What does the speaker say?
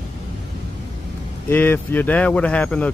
If your dad would have happened to